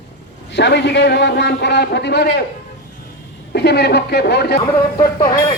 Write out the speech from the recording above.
স্বামীজিকে এইভাবে অপমান করার প্রতিবাদে বিজেপির পক্ষে ভোট। আমরা উদ্যত হয়ে।